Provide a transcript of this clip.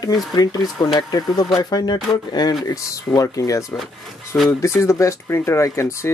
That means printer is connected to the Wi-Fi network and it's working as well. So this is the best printer I can say.